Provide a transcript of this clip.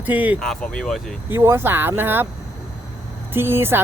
T. From Evo T. Evo 3 นะครับ TE.